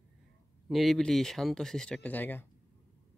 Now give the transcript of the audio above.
নিরিবিলি শান্তশিষ্ট একটা জায়গা।